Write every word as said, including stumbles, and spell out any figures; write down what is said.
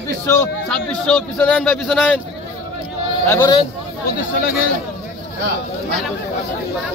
ছাব্বিশশো, ছাব্বিশশো, পিছনে আন ভাই, পিছনে আন। তারপরে পঁচিশশো লাগে।